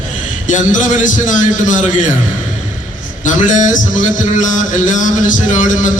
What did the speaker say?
യന്ത്രമനുഷ്യനായിട്ട് മാറുകയാണ്. നമ്മുടെ സമൂഹത്തിലുള്ള എല്ലാ മനുഷ്യരോടും.